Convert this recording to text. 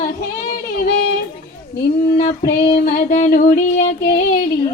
ಹೇಳಿವೆ, ನಿನ್ನ ಪ್ರೇಮದ ನುಡಿಯ ಕೇಳಿ.